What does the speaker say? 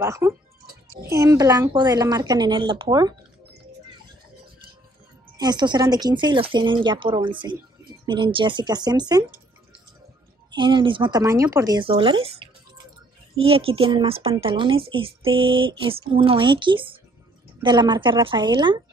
Abajo. En blanco de la marca Nenet Lepore. Estos eran de 15 y los tienen ya por 11. Miren, Jessica Simpson. En el mismo tamaño por $10. Y aquí tienen más pantalones. Este es 1X de la marca Rafaela.